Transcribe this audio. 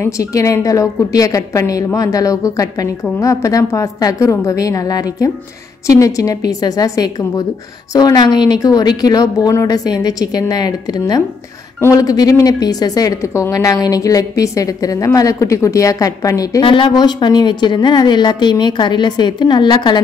சிக்கனை எந்த அளவுக்கு குட்டியாக கட் பண்ணிடலுமோ அந்த அளவுக்கு கட் பண்ணிக்கோங்க. அப்போ தான் பாஸ்தாக்கு ரொம்பவே நல்லா இருக்கும் சின்ன சின்ன பீசஸாக சேர்க்கும்போது. ஸோ நாங்கள் இன்றைக்கி 1 கிலோ போனோட சேர்ந்து சிக்கன் தான் எடுத்திருந்தோம். உங்களுக்கு விரும்பின பீசஸை எடுத்துக்கோங்க. நாங்கள் இன்றைக்கி லெக் பீஸ் எடுத்திருந்தோம். அதை குட்டி குட்டியாக கட் பண்ணிவிட்டு நல்லா வாஷ் பண்ணி வச்சுருந்தேன். அது எல்லாத்தையுமே கறியில் சேர்த்து நல்லா கலந்து.